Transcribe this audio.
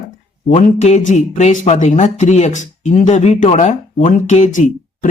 1 kg price பார்த்தீங்கன்னா 3x. இந்த வீட்டோட 1 kg.